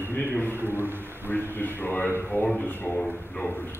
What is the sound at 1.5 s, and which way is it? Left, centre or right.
A man's voice, left.